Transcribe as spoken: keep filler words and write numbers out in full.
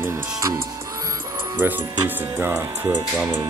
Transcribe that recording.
In the streets. Rest in peace to Don Cook. I'm a